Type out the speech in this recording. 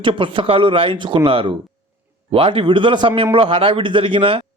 పుస్తకాలు రాయించుకున్నారు. వాటి విడుదల సమయంలో హడావిడి జరిగిన.